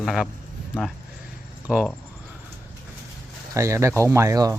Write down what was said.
นะครับนะ ก็ ใครอยากได้ของใหม่ก็